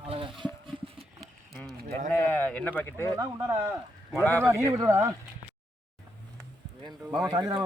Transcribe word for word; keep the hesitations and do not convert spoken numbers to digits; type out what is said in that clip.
ம், எண்ணெய் எண்ணெய் பாக்கெட்டு, மிளகா பாக்கெட்டு. மாமா சாயந்தரம்.